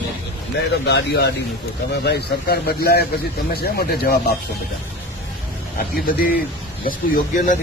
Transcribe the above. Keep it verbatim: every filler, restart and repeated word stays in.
નહીં તો ગાડીઓ આડી મૂકો તમે ભાઈ. સરકાર બદલાય પછી તમે શા માટે જવાબ આપશો બધા? આટલી બધી વસ્તુ યોગ્ય નથી.